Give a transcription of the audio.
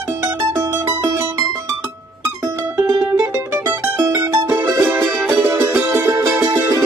(no speech)